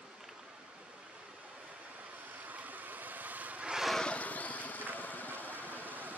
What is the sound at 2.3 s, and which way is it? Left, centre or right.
Vehicle, right.